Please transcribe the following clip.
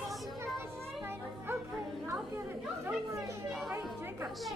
Okay, I'll get it. Don't worry. Hey, Jacob.